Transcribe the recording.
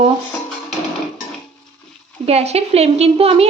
গ্যাসের ফ্লেম কিন্তু আমি